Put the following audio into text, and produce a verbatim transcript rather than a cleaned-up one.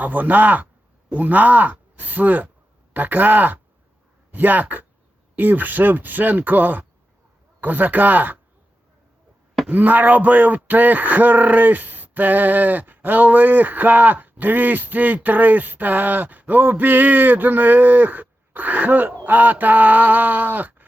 А вона у нас така, як і в Шевченко козака. Наробив ти, Христе, лиха двісті й триста у бідних хатах.